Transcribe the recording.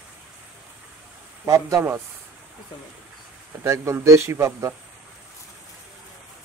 পাবদা মাছ, এটা একদম দেশি পাবদা।